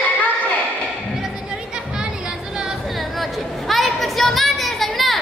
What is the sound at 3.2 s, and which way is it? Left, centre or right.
Chatter, centre.